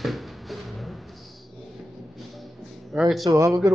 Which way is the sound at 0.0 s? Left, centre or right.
Centre.